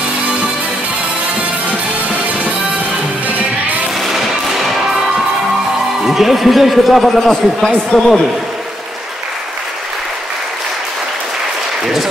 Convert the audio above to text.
I wielkie, wielkie brawa dla naszych Państwa młodych.